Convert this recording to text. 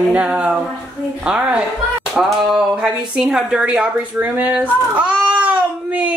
No. All right. Oh, have you seen how dirty Aubrey's room is? Oh, man.